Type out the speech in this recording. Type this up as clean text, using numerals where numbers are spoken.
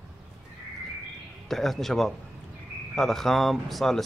تحياتنا شباب، هذا خام صار له.